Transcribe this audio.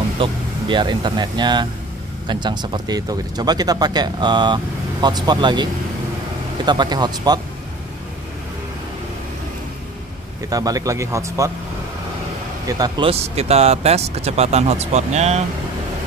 Untuk biar internetnya kencang seperti itu gitu. Coba kita pakai hotspot lagi. Kita pakai hotspot. Kita balik lagi hotspot. Kita close, kita tes kecepatan hotspotnya.